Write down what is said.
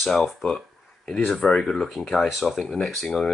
Itself, but it is a very good looking case. So I think the next thing I'm going